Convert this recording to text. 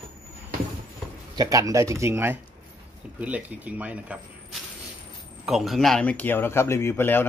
จะกันได้จริงๆไหม เป็นพื้นเหล็กจริงๆไหมนะครับ กล่องข้างหน้าไม่เกี่ยวนะครับรีวิวไปแล้วนะ